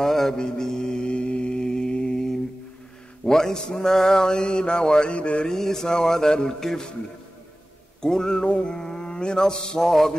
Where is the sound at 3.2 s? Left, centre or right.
Centre.